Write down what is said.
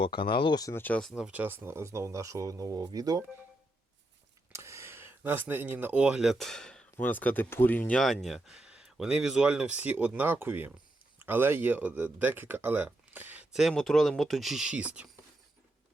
Каналу. Ось на час навчасно знову нашого нового відео. У нас нині на огляд, можна сказати, порівняння. Вони візуально всі однакові, але є декілька але. Це є Motorola Moto G6.